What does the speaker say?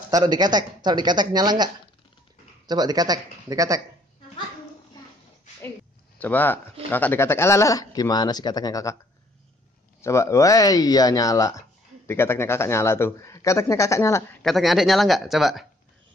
Taruh di ketek nyala nggak? Coba diketek, diketek. Coba kakak diketek. Alah, alah, gimana sih keteknya kakak? Coba, wah iya nyala. Diketeknya kakak nyala tuh. Keteknya kakak nyala. Keteknya adik nyala nggak? Coba.